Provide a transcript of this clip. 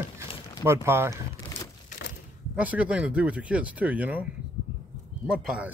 Mud pie. That's a good thing to do with your kids too, you know? Mud pies.